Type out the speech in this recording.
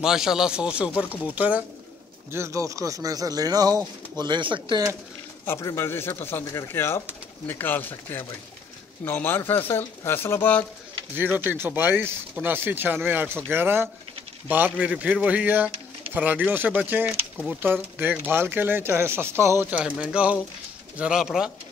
माशाल्लाह 100 से ऊपर कबूतर है। जिस दोस्त को इसमें से लेना हो वो ले सकते हैं, अपनी मर्ज़ी से पसंद करके आप निकाल सकते हैं भाई। नौमान फैसल, फैसलाबाद, 0322 7996811। बात मेरी फिर वही है, फराडियों से बचें, कबूतर देखभाल के लें, चाहे सस्ता हो चाहे महंगा हो, ज़रा अपना।